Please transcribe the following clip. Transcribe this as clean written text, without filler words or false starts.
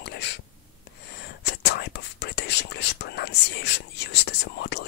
English. The type of British English pronunciation used as a model.